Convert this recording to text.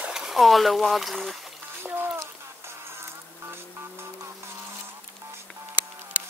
Ale ładny.